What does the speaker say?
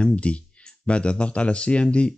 بعد الضغط على CMD.